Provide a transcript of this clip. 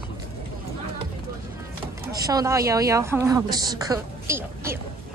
感受到摇摇晃晃的时刻，哎呦哎呦。